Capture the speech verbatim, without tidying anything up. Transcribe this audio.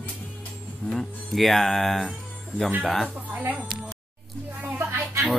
Ừ, gà giòm tả. Không có ai ăn.